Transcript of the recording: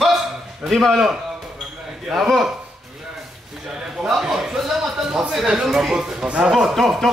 קדימה אלון. לעבוד. לעבוד, למה אתה לא עובד? אני לא מבין. לעבוד, טוב, טוב.